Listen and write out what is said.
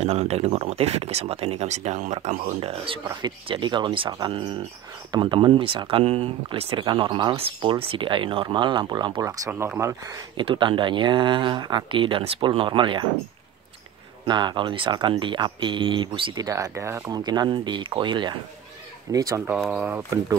Channel Teknik Otomotif. Di kesempatan ini kami sedang merekam Honda Superfit. Jadi kalau misalkan teman-teman misalkan kelistrikan normal, spool CDI normal, lampu-lampu klakson normal, itu tandanya aki dan spool normal ya. Nah, kalau misalkan di api busi tidak ada, kemungkinan di koil ya. Ini contoh bentuk.